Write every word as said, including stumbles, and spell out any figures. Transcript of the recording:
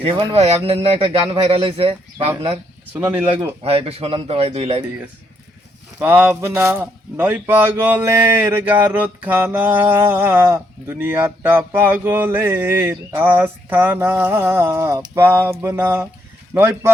জীবন ভাই, আপনার না একটা গান ভাইরাল হয়েছে পাবনার? শোনানি লাগবো। ভাই, একটু শোনান তো ভাই দুই লাইন। ঠিক আছে। পাবনা নয় পাগলের গারদখানা, দুনিয়াটা পাগলের আস্থানা, পাবনা নয়।